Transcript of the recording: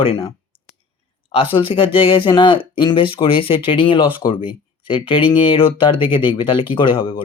করে না। আসল শেখার জায়গায় সে না ইনভেস্ট করে সে ট্রেডিংয়ে লস করবে, সে ট্রেডিংয়ে এর ওর তার দেখে দেখবে, তাহলে কী করে হবে বলো?